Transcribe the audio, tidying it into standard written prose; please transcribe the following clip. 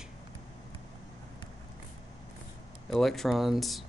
Electrons